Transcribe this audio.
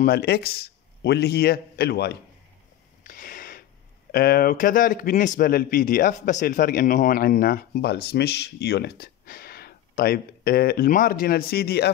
ال X واللي هي ال Y. وكذلك بالنسبة لل PDF، بس الفرق انه هون عندنا pulse مش unit. طيب، ال marginal CDF.